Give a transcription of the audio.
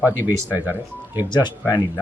ಚಪಾತಿ ಬೇಯಿಸ್ತಾ ಇದ್ದಾರೆ. Exhaust fan ಇಲ್ಲ.